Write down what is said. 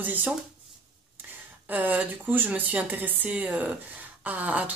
Du coup, je me suis intéressée à